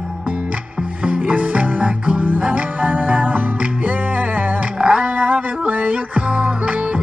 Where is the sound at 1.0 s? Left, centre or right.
Right.